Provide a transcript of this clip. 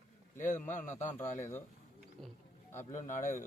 లేదమ్మా, నా తాను రాలేదు. ఆ పిల్లోడిని ఆడే.